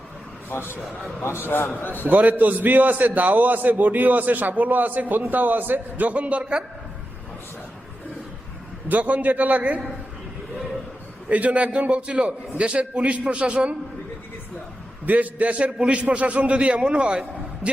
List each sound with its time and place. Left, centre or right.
0.5 s a man's voice: left
2.0 s a man's voice: right
8.9 s a man's voice: right
11.3 s a man's voice: right
15.0 s a man's voice: right